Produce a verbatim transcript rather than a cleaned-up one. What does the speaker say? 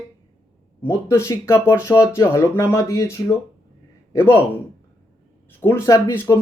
মধ্যশিক্ষা পর্ষদ যে হলফনামা দিয়েছিল এবং স্কুল সার্ভিস।